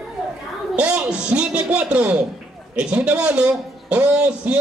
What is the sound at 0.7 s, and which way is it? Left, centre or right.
A man's voice, centre.